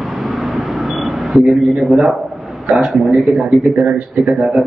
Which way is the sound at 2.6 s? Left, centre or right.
Centre.